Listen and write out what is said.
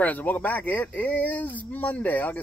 Friends, welcome back. It is Monday, August